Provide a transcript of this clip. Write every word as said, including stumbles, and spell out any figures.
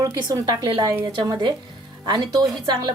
किसून टाकलेला आहे याच्यामध्ये आणि तोही चांगला.